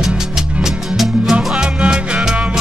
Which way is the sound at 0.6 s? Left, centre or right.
Centre.